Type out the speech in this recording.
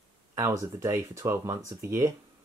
hours of the day for 12 months of the year.